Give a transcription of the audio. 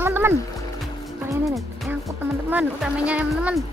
Teman-teman. Kalian ini nyangkut teman-teman, utamanya teman-teman.